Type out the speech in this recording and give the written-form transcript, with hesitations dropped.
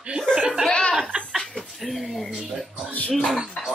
Yes.